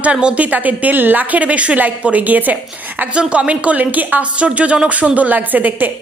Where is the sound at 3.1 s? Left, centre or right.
Right.